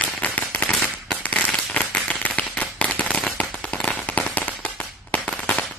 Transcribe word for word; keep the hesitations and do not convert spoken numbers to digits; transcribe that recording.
(no speech)